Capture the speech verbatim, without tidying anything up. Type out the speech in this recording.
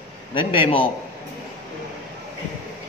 Đến bê một.